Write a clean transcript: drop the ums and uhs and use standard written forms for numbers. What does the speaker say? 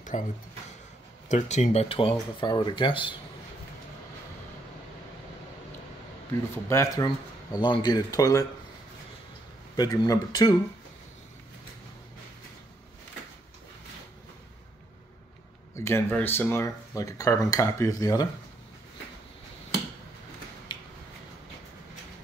Probably 13 by 12 if I were to guess. Beautiful bathroom, elongated toilet. Bedroom number 2. Again, very similar, like a carbon copy of the other.